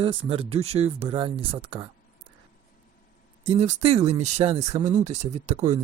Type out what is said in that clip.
Смердючої вбиральні садка. І не встигли міщани схаменутися від такої.